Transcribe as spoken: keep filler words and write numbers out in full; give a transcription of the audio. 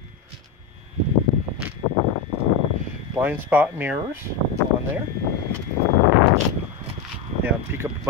Blind spot mirrors on there. Now peek up